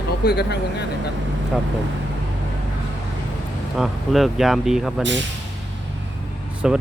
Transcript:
เขาคุยกับทางโรงงานเลยครับ ครับผม อ่ะเลิกยามดีครับวันนี้ สวัส